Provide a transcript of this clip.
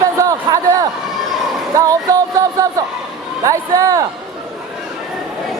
면서 가드. 자, 없어, 없어, 없어, 없어. Nice.